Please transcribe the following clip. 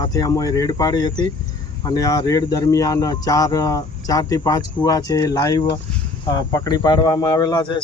સાથે અમે રેડ પાડી હતી અને આ રેડ દરમિયાન 4થી 5 કૂવા છે એ લાઈવ પકડી પાડવામાં આવેલા છે.